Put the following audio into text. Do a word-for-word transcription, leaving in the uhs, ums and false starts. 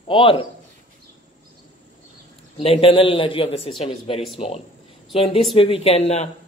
or the internal energy of the system is very small. So in this way we can uh,